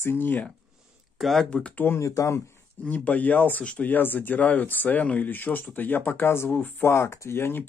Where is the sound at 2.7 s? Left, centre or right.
Left.